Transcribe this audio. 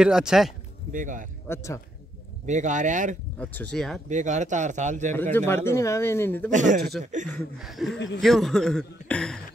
फिर अच्छा है? बेकार। अच्छा। बेकार यार। अच्छा से यार। बेकार 4 साल जेल। अरे जो भर्ती नहीं मैं नहीं तो बहुत अच्छा। क्यों?